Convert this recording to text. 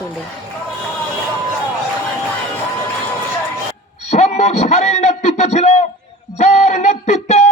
তোলে। সম্মুখ সারির নেতৃত্ব ছিল, যার নেতৃত্বে।